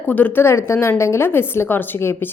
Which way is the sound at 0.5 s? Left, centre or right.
Left.